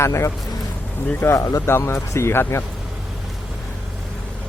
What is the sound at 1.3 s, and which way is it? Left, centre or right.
Speech, left.